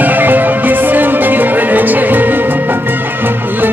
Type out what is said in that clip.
Bilsem ki öleceğim.